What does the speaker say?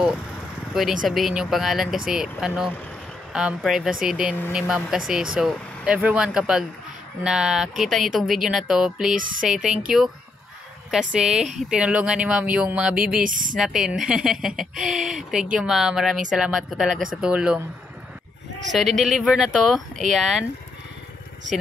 Pwedeng sabihin yung pangalan kasi ano, privacy din ni ma'am kasi. So everyone, kapag nakita niyo itong video na to, please say thank you kasi tinulungan ni ma'am yung mga bibis natin. Thank you, ma'am. Maraming salamat po talaga sa tulong. So, di-deliver na to. Ayan.